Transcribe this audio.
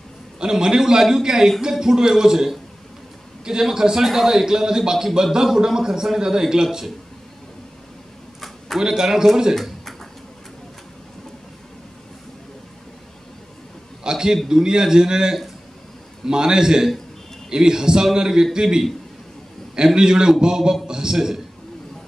અને મને એવું લાગ્યું કે આ એક જ ફોટો એવો છે કે જેમાં ખરસાણી દાદા એકલા નથી, બાકી બધા ફોટામાં ખરસાણી દાદા એકલા જ છે. કોઈને કારણ ખબર છે? આખી દુનિયા જેને માને છે એવી હસાવનારી વ્યક્તિ બી એમની જોડે ઊભા ઊભા હસે છે.